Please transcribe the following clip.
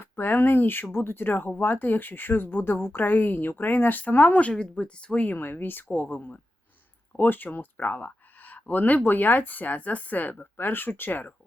Впевнені, що будуть реагувати, якщо щось буде в Україні. Україна ж сама може відбити своїми військовими. Ось в чому справа. Вони бояться за себе в першу чергу.